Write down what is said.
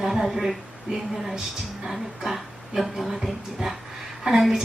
나라를 외면하시지는 않을까 염려가 됩니다. 하나님의.